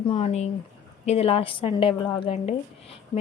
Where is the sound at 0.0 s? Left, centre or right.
Left.